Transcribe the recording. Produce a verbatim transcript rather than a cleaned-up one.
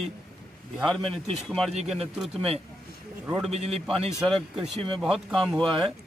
बिहार में नीतीश कुमार जी के नेतृत्व में रोड, बिजली, पानी, सड़क, कृषि में बहुत काम हुआ है।